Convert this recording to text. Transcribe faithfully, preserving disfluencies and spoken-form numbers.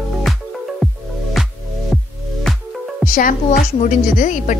Shampoo wash முடிஞ்சது. இப்போ